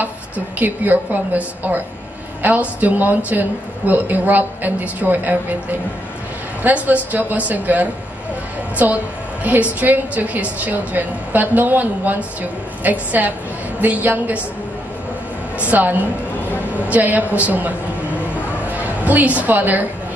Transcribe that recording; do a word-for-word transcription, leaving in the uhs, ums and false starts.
To keep your promise or else the mountain will erupt and destroy everything. Restless Joko Seger told his dream to his children, but no one wants to except the youngest son, Jaya Kusuma. Please, father,